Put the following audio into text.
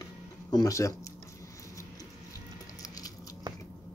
Almost there.